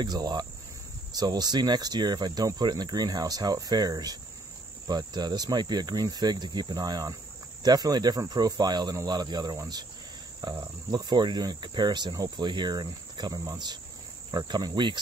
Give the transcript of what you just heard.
A lot. So we'll see next year if I don't put it in the greenhouse how it fares. But this might be a green fig to keep an eye on. Definitely a different profile than a lot of the other ones. Look forward to doing a comparison hopefully here in the coming months, or coming weeks.